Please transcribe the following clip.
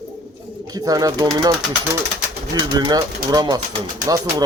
İki tane dominant kuşu birbirine vuramazsın. Nasıl vuramazsın?